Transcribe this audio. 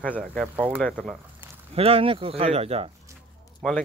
Khaza kai pou le twna. Khaza ni khaza ja. Malik.